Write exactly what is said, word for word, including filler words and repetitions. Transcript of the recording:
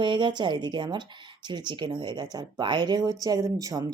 হয়ে গেছে, আর এদিকে আমার চিলি চিকেনও হয়ে গেছে। আর বাইরে হচ্ছে একদম ঝম।